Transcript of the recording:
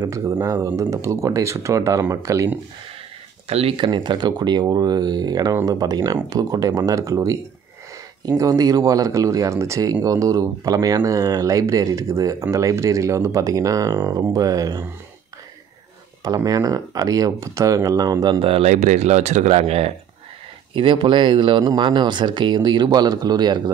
இருக்குதுன்னா அது வந்து இந்த புதுக்கோட்டை சுற்றுவட்டார மக்களின் கல்விக்கண்ணை திறக்கக்கூடிய ஒரு இடம் வந்து பார்த்திங்கன்னா புதுக்கோட்டை மன்னர் கல்லூரி. இங்கே வந்து இருபாலர் கல்லூரியாக இருந்துச்சு. இங்கே வந்து ஒரு பழமையான லைப்ரரி இருக்குது. அந்த லைப்ரரியில் வந்து பார்த்திங்கன்னா ரொம்ப பழமையான அரிய புத்தகங்கள்லாம் வந்து அந்த லைப்ரரியில் வச்சுருக்குறாங்க. இதே போல் இதில் வந்து மாணவர் சேர்க்கை வந்து இருபாலர் கல்லூரியாக இருக்குது.